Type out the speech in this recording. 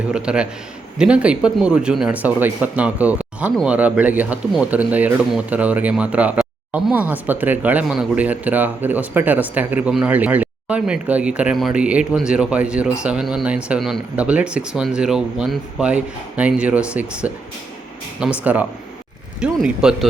ಇರುತ್ತಾರೆ. ದಿನಾಂಕ 23 ಜೂನ್ 2024, ಭಾನುವಾರ ಬೆಳಗ್ಗೆ 10:30ರಿಂದ 2:30ರವರೆಗೆ ಮಾತ್ರ. ಅಮ್ಮ ಆಸ್ಪತ್ರೆ, ಗಾಳೆಮ್ಮನ ಗುಡಿ ಹತ್ತಿರ, ಹೊಸಪೇಟೆ ರಸ್ತೆ, ಹಗರಿಬೊಮ್ಮನಹಳ್ಳಿ. ಅಪಾಯಿಂಟ್ಮೆಂಟ್ಗಾಗಿ ಕರೆ ಮಾಡಿ 8105071971, 8861015906. ನಮಸ್ಕಾರ. ಜೂನ್ 20.